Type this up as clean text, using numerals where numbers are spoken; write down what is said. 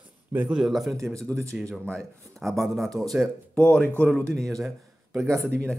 Bene, così la Fiorentina invece 12ª ormai ha abbandonato, cioè può rincorrere l'Udinese, per grazia divina.